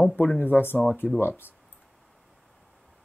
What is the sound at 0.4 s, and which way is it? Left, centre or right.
Speech, left.